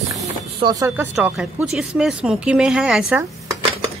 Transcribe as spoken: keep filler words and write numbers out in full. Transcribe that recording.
Saucer का stock है। कुछ इसमें स्मोकी में है ऐसा।